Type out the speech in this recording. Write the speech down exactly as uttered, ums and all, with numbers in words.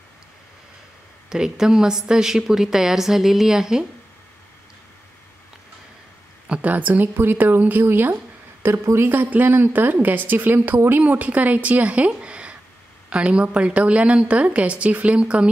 तर एकदम मस्त अशी पुरी तयार झालेली आहे. आता अजून एक पुरी तळून घेऊया. तर पुरी घातल्यानंतर गॅसची फ्लेम थोडी मोठी करायची आहे आणि मग पलटवल्यानंतर गॅसची फ्लेम कमी.